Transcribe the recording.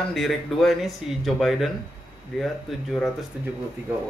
Di rig 2 ini si Joe Biden, dia 773.